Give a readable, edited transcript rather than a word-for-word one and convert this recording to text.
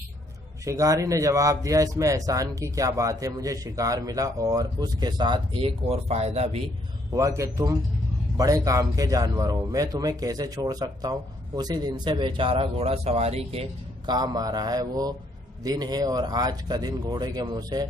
शिकारी ने जवाब दिया, इसमें एहसान की क्या बात है, मुझे शिकार मिला और उसके साथ एक और फ़ायदा भी हुआ कि तुम बड़े काम के जानवर हो, मैं तुम्हें कैसे छोड़ सकता हूँ। उसी दिन से बेचारा घोड़ा सवारी के काम आ रहा है। वो दिन है और आज का दिन घोड़े के मुंह से।